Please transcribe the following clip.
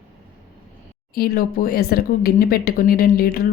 ఈలోపు ఎసరకు గిన్నె పెట్టుకుని 2 లీటర్లు.